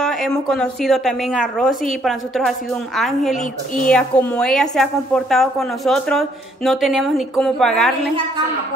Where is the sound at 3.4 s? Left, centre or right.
Left.